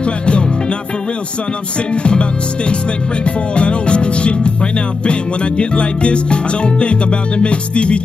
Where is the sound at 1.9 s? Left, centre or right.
Left.